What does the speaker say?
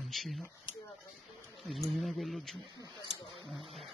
Mancino illumina quello giù.